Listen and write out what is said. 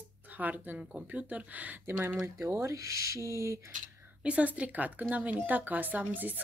hard în computer de mai multe ori și mi s-a stricat. Când am venit acasă, am zis.